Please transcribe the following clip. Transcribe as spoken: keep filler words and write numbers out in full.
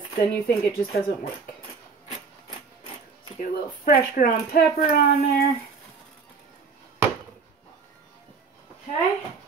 Then you think it just doesn't work. So get a little fresh ground pepper on there. Okay.